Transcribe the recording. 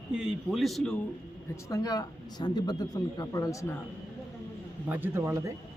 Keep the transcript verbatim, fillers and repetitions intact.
ఈ పోలీసులు ఖచ్చితంగా శాంతి భద్రతలను కాపాడాల్సిన బాధ్యత వాళ్ళదే.